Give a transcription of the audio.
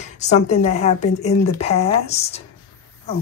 Something that happened in the past.